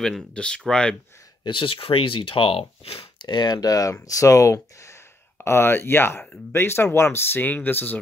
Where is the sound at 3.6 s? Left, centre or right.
Left.